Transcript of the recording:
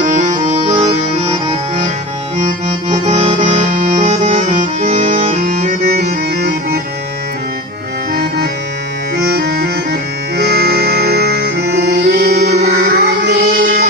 (no speech)